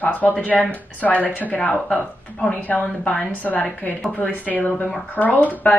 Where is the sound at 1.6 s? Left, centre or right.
Centre.